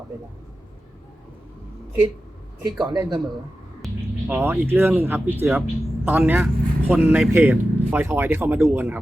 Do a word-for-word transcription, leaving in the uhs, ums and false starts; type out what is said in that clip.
เวลา คิดคิดก่อนเล่นเสมอ อ๋อ อีกเรื่องหนึ่งครับพี่เจี๊ยบ ตอนเนี้ย คนในเพจทอยทอยที่เขามาดูกันครับ